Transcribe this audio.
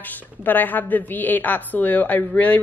But I have the V8 Absolute. I really,